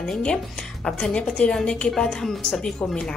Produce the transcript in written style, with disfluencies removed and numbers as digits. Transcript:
डालेंगे। अब धनिया पत्ती डालने के बाद हम सभी को मिला।